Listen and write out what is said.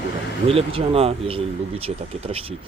Mile widziana. Jeżeli lubicie takie treści,